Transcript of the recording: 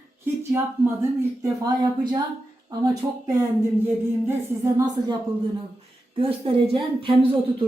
Hiç yapmadım, ilk defa yapacağım ama çok beğendim yediğimde. Size nasıl yapıldığını göstereceğim. Temizotu.